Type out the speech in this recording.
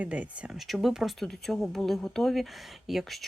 Йдеться, щоб ви просто до цього були готові, якщо.